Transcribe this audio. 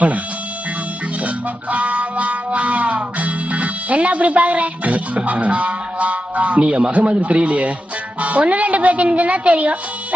என்ன அப்படி பாக்குற? நீ என் மக மாதிரி தெரியலையே. ஒண்ணு ரெண்டு பேர் தெரிஞ்சுன்னா தெரியும்.